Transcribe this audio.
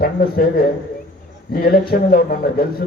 ಸಣ್ಣ ಸೇವೆ. ಈ ಎಲೆಕ್ಷನ್ ಅಲ್ಲಿ ಅವ್ರು ನನ್ನ ಗೆಲ್ಸಿದ್ರು.